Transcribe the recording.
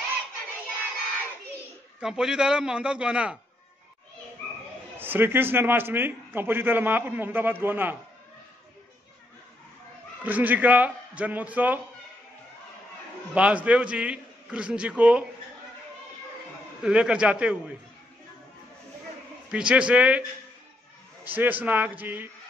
Composite विद्यालय Mohammadabad Gohna. Shri Krishna Janmashtami, composite विद्यालय महापुर मोहम्मदाबाद गोहना। कृष्ण जी का जन्मोत्सव, वासुदेव जी कृष्ण जी को लेकर जाते हुए पीछे से शेषनाग जी।